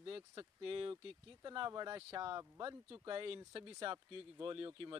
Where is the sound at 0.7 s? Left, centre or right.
Right.